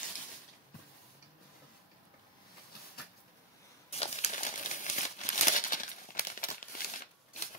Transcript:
(no speech)